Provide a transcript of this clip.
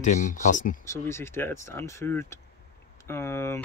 Dem Kasten. So wie sich der jetzt anfühlt,